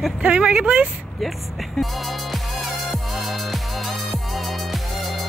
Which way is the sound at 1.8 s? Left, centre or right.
Centre.